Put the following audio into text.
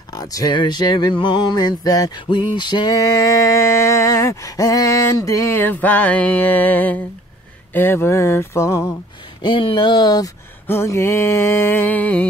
I cherish every moment that we share. And if I ever fall in love again.